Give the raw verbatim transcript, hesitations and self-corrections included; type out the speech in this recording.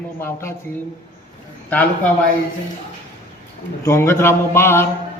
માવઠા સીમ, તાલુકા wise ધ્રાંગધ્રામાં બાર.